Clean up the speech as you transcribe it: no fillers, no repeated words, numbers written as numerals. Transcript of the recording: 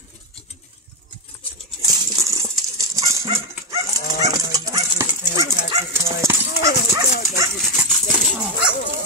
Oh, no, you can't do the same tactic twice.